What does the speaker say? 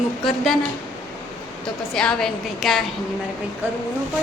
કરી દેના તો પછી આવે ને કંઈ કાંઈ નહીં, મારે કંઈ કરવું ન પડે.